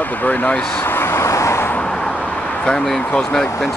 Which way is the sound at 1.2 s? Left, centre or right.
Left.